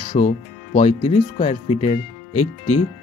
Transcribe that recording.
135 square ফিটের একটি।